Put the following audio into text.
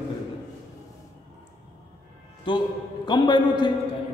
तो कम वैल्यू थी।